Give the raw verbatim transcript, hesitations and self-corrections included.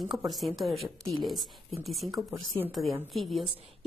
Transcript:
Por ciento de reptiles, veinticinco por ciento de anfibios.